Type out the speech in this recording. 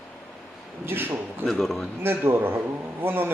Дешево. Недорого, ні? Недорого. Воно не.